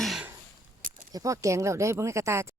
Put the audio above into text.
เดี๋ยวพ่อแกงแล้วได้เบิ่งในกระตา